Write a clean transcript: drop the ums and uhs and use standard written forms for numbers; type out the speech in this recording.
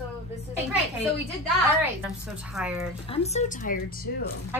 So this is great. So we did that. All right. I'm so tired. I'm so tired too.